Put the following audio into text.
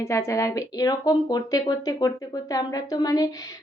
যা যা লাগবে, এরকম করতে করতে করতে করতে আমরা তো মানে।